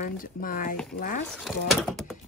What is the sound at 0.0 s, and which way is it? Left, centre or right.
Speech, left.